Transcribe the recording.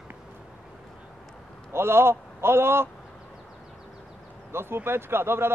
Olo, Olo! Do słupeczka, dobra.